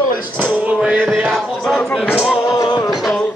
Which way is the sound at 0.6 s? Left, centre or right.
Centre.